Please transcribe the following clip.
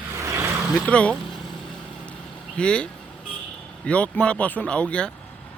मित्र हो, हे यवतमाळपासून अवघ्या